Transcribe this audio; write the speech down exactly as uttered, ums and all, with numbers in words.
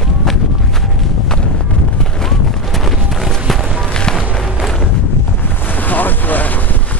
Poszłem.